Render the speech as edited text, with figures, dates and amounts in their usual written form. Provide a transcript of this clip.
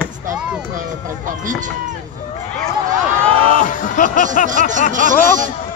Statku práve prekvapiť.